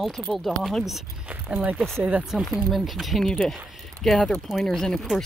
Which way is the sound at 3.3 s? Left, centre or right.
Centre.